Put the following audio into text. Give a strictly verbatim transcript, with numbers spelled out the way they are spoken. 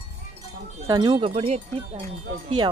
สาวยูกับบ่ได้เฮ็ดคลิปอันไปเที่ยว